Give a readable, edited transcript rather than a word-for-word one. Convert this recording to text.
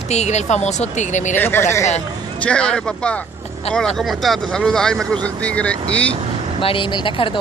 Tigre, el famoso tigre, mírenlo por acá. Chévere, papá. Hola, ¿cómo estás? Te saluda Jaime Cruz el Tigre y María Imelda Cardona.